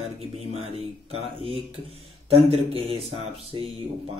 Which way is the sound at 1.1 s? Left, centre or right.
Right.